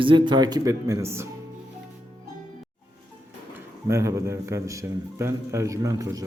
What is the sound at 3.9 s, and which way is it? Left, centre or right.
A man's voice, centre.